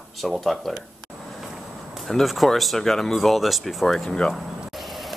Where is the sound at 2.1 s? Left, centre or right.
Centre.